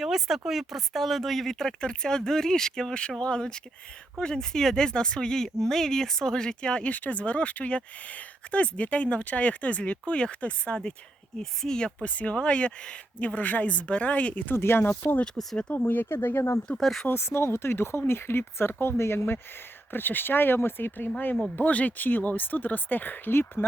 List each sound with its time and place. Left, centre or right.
0.0 s speech: centre
12.0 s speech: left
14.5 s speech: left
15.7 s speech: left
16.0 s speech: left
16.6 s speech: centre
17.2 s speech: left
21.5 s speech: left